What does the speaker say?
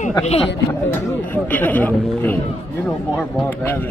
You know more about that.